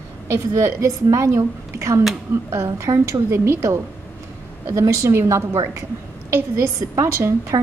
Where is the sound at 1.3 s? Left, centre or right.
Right.